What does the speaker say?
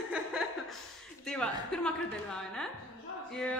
Tai va, pirmą kartą dalyvauju, ne? Ir